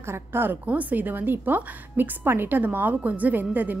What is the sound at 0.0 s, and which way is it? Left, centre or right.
Speech, right.